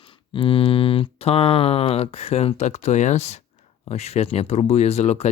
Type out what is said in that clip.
Tak, tak to jest. O, świetnie, próbuję zlokalizować.